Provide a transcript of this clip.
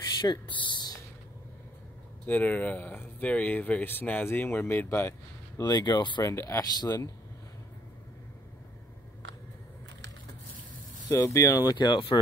Shirts that are very, very snazzy and were made by lay girlfriend Ashlyn. So be on the lookout for